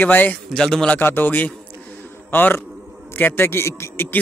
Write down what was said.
भाई जल्द मुलाकात होगी। और कहते हैं कि 21।